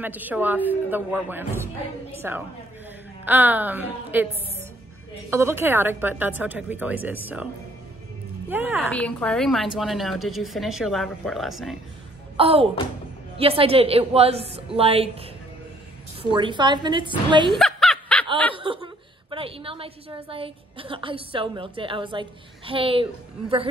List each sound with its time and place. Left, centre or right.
0.0 s a woman's voice: centre
5.3 s a woman's voice: centre
8.5 s a woman's voice: centre
8.9 s a woman's voice: centre
12.4 s a woman's voice: right
16.2 s a woman's voice: centre
17.5 s snicker: centre
18.5 s a woman's voice: right